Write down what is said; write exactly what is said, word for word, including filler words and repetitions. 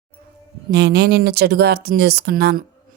నేనే నిన్ను చెడుగా అర్థం చేసుకున్నాను.